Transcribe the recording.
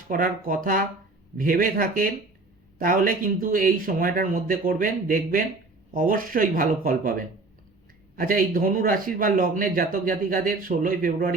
করার কথা ভেবে থাকেন, তাহলে কিন্তু এই সময়টার মধ্যে করবেন, দেখবেন অবশ্যই ভালো ফল পাবেন। আচ্ছা, এই ধনু রাশির বা লগ্নের জাতক জাতিকাদের 16ই ফেব্রুয়ারি।